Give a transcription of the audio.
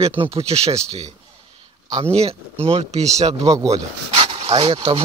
Путешествии. А мне 0,52 года. А это.